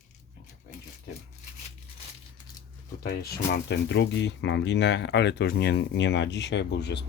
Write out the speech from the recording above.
Niech będzie w tym. Tutaj jeszcze mam ten drugi, mam linę, ale to już nie na dzisiaj, bo już jest.